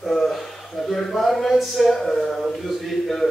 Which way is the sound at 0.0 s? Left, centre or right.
Centre.